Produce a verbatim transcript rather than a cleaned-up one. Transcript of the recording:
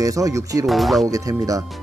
육지로 올라오게 됩니다.